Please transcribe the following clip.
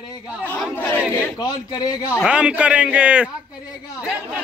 हम करेंगे। कौन करेगा? हम करेंगे। क्या करेगा?